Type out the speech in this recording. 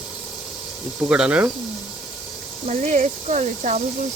ఉప్పు కూడానా? మళ్ళీ వేసుకోవాలి చేపల పులుసు.